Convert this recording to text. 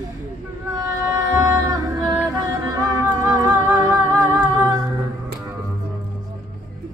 La, la, la, la.